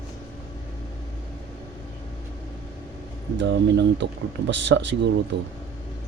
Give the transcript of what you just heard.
Dami ng tuklod. Basa siguro to.